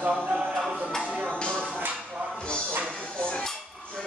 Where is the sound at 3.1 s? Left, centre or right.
Left.